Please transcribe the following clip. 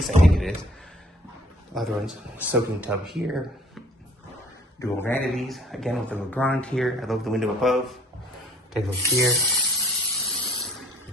I think it is. Other ones, soaking tub here. Dual vanities, again with the Legrand here. I love the window above. Take a look here.